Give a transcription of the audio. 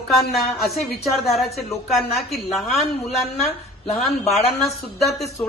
लोकांना, असे विचारधाराचे लोकांना की लहान मुलांना, लहान बाळांना सुद्धा ते.